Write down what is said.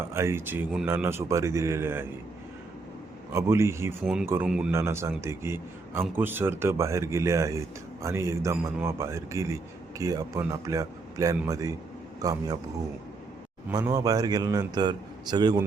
आईची गुंडांना सुपारी दिलेली आहे. अबोली ही फोन करून गुंडांना सांगते की अंकुश सर तर बाहेर गेले आहेत आणि एकदा मनवा बाहेर गेली की आपण आपल्या प्लॅनमध्ये कामयाब होऊ. मनवा बाहेर गेल्यानंतर सगळे गुंड.